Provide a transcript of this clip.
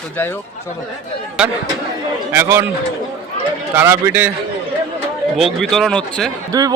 তো যাই হোক, চলো। এখন তারাপীঠে ভোগ বিতরণ হচ্ছে। দুই।